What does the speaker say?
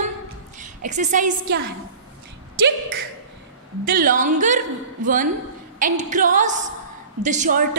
Exercise क्या है? Tick the longer one and cross the shorter.